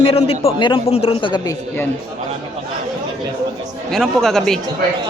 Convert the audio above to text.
Meron din po, meron pong drone kagabi. Yan. Meron po kagabi.